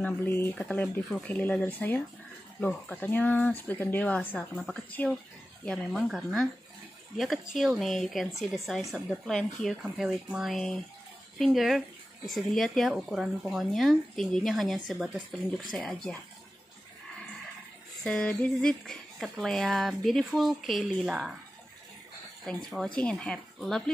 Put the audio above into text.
Beli Cattleya Beautiful Kay Lila dari saya, loh, katanya splitan dewasa, kenapa kecil? Ya memang karena dia kecil nih. You can see the size of the plant here, compare with my finger. Bisa dilihat ya ukuran pohonnya, tingginya hanya sebatas telunjuk saya aja. So this is it, Cattleya Beautiful Kay Lila. Thanks for watching and have a lovely